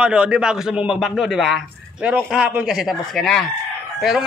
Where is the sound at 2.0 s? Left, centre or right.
Centre.